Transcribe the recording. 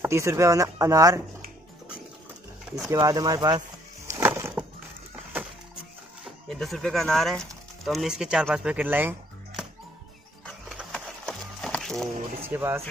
30 रुपये वाला अनार। इसके बाद हमारे पास ये 10 रुपये का अनार है, तो हमने इसके 4-5 पैकेट लाए। और इसके पास।